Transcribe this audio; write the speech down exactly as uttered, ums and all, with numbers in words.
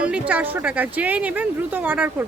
Only চারশো টাকা। যেই নেবেন দ্রুত অর্ডার করবেন।